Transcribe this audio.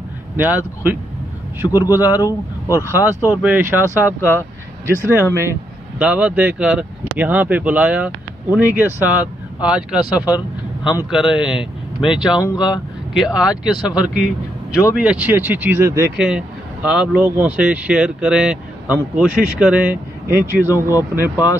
निहायत शुक्रगुज़ार हूँ और ख़ास तौर पे शाह साहब का, जिसने हमें दावत देकर यहाँ पे बुलाया, उन्हीं के साथ आज का सफ़र हम कर रहे हैं। मैं चाहूँगा कि आज के सफ़र की जो भी अच्छी अच्छी चीज़ें देखें, आप लोगों से शेयर करें। हम कोशिश करें इन चीज़ों को अपने पास।